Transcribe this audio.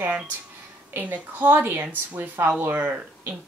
In accordance with our